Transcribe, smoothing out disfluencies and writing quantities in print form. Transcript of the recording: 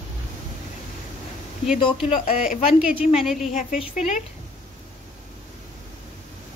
ये 2 kilo 1 kg मैंने ली है फ़िश फिलेट।